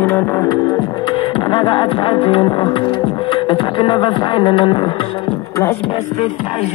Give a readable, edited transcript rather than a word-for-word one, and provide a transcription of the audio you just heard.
No, no. And I got a type, you know. The type you never find, no, no, no. Nice breasted thighs.